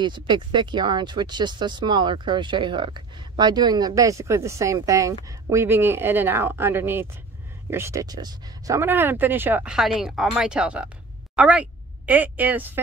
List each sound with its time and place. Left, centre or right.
0.0 s a woman's voice: centre